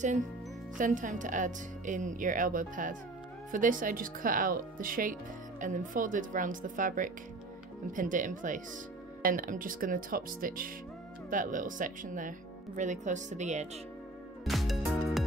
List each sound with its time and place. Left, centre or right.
0.7 s speech: right
14.4 s music: centre